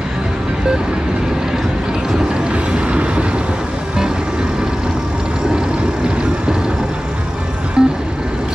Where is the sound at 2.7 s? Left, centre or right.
Right.